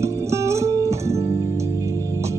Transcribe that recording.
(no speech)